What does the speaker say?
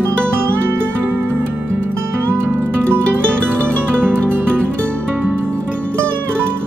(no speech)